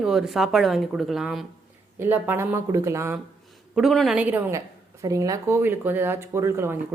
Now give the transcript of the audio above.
ஒரு சாப்பாடு வாங்கி கொடுக்கலாம், இல்லை பணமாக கொடுக்கலாம். கொடுக்கணும்னு நினைக்கிறவங்க, சரிங்களா? கோவிலுக்கு வந்து ஏதாச்சும் பொருட்களை வாங்கி.